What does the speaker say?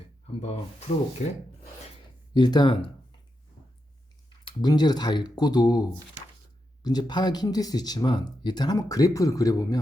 한번 풀어볼게. 일단 문제를 다 읽고도 문제 파악이 힘들 수 있지만 일단 한번 그래프를 그려보면.